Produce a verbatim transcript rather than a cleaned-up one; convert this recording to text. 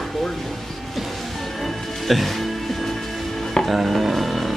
Uh,